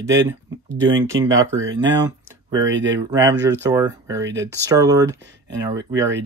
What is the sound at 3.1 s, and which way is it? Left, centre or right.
Speech, centre.